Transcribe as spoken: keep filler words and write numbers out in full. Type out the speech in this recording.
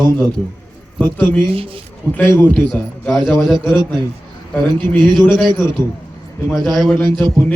राहून जातोय. फक्त मी कुठल्याही गोष्टीचा गाजावाजा करत नाही, कारण की मी हे जेवढं काय करतो ते माझ्या आईवडिलांच्या पुण्य.